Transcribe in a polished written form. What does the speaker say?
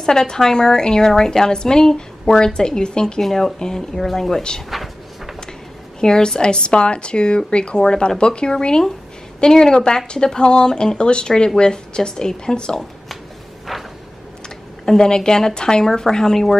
Set a timer and you're going to write down as many words that you think you know in your language. Here's a spot to record about a book you were reading. Then you're going to go back to the poem and illustrate it with just a pencil. And then again, a timer for how many words.